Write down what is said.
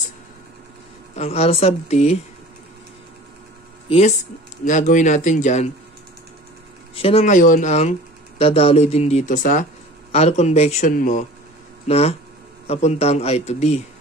Ang R sub T is, gagawin natin dyan, siya na ngayon ang dadaloy din dito sa R convection mo na papuntang I to D.